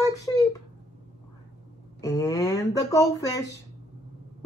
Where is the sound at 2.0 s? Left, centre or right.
Centre.